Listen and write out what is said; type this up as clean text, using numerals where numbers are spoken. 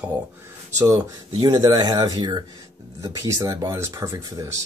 Tall. So the unit that I have here, the piece that I bought is perfect for this.